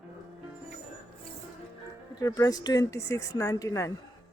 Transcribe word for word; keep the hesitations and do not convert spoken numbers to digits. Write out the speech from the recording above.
এটার price twenty six ninety nine.